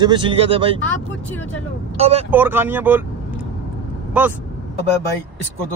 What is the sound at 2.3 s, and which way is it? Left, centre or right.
Speech, centre.